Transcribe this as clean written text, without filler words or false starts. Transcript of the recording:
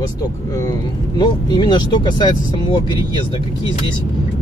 Восток. Но именно что касается самого переезда, какие здесь